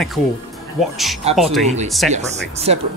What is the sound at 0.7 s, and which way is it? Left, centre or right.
Speech, centre.